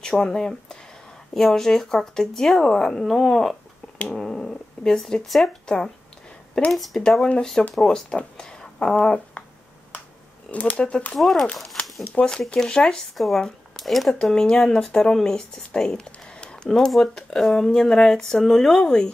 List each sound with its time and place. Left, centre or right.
0.0 s speech: centre
6.7 s speech: centre
10.5 s speech: left
11.1 s speech: centre
12.3 s speech: centre